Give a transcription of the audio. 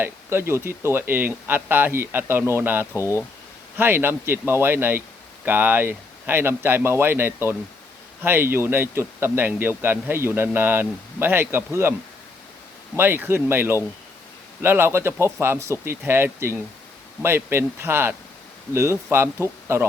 ก็อยู่ที่ตัวเองอัตตาหิอัตโนนาโถ ให้นำจิตมาไว้ในกาย ให้นำใจมาไว้ในตน ให้อยู่ในจุดตำแหน่งเดียวกัน ให้อยู่นานๆ ไม่ให้กระเพื่อม ไม่ขึ้นไม่ลง แล้วเราก็จะพบความสุขที่แท้จริง ไม่เป็นทาสหรือความทุกข์ตลอด